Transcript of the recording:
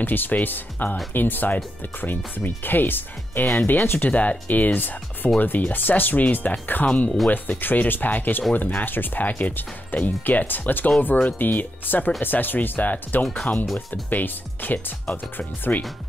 Empty space inside the Crane 3 case? And the answer to that is for the accessories that come with the Creators Package or the Masters Package that you get. Let's go over the separate accessories that don't come with the base kit of the Crane 3.